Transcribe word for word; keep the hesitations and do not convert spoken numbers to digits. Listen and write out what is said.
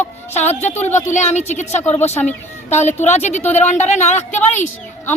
সাহায্য তুলবো, তুলে আমি চিকিৎসা করবো স্বামী। তাহলে তোরা যদি তোদের আন্ডারে না রাখতে পারিস।